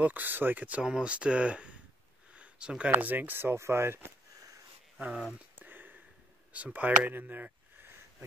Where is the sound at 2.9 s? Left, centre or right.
Right.